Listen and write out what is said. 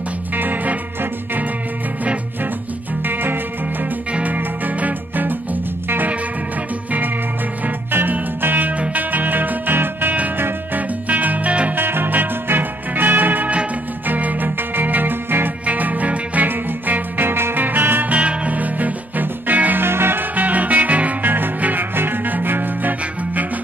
(no speech)